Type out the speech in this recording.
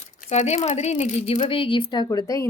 So அதே மாதிரி இன்றைக்கி கிவ் அவே கிஃப்டாக கொடுத்த.